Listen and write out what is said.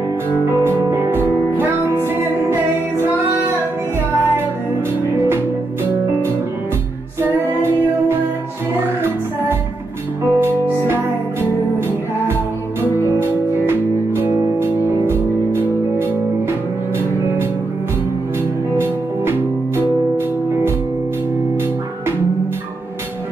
Counting days on the island, sat here watching the time slide through the hourglass.